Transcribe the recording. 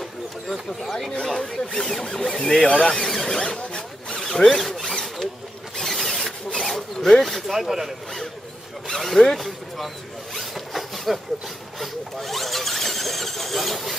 Nee, oder? Rück. Rück. Rück.